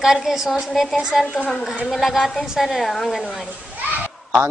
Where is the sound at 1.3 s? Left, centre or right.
Left.